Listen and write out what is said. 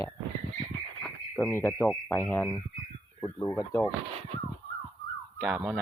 ก็มีกระจกไปแฮนด์ อุดรูกระจก กาหม้อ